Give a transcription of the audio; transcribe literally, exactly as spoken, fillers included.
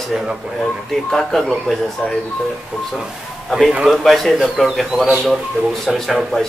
কাক কাক লগ পাইছে ছাৰ, সেই বিষয়ে কওকচোন। আমি লগ পাইছে ডক্টৰ কেশৱানন্দ দেৱগোস্বামী ছাৰক পাইছে।